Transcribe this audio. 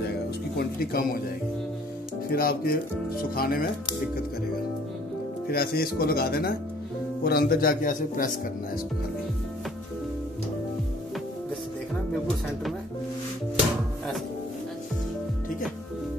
जाएगा, उसकी क्वांटिटी कम हो जाएगी, फिर आपके सुखाने में दिक्कत करेगा। फिर ऐसे ही इसको लगा देना और अंदर जाके ऐसे प्रेस करना है इसको खाली, जैसे देखना बिल्कुल सेंटर में ऐसे, ठीक है।